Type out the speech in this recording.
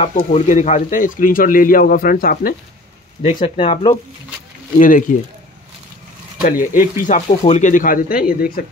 आपको खोल के दिखा देते हैं। स्क्रीनशॉट ले लिया होगा फ्रेंड्स आपने, देख सकते हैं आप लोग। ये देखिए, चलिए एक पीस आपको खोल के दिखा देते हैं। ये देख सकते।